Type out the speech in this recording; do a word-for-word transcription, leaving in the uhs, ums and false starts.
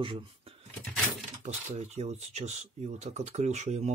Тоже поставить. Я вот сейчас его так открыл, что я могу.